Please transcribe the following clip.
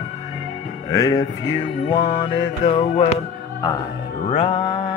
If you wanted the world, I'd ride.